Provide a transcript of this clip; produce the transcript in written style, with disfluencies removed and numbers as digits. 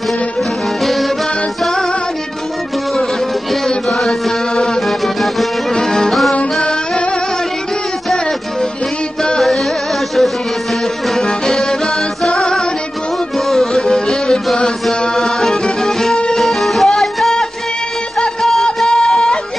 Elbasan i bukur, Elbasan. Nga e rinise, drita e shoqërisë, Elbasan i bukur, Elbasan.